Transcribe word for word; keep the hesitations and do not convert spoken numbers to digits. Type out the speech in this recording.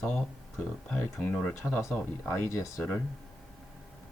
그 파일 경로를 찾아서 이 아이지에스를.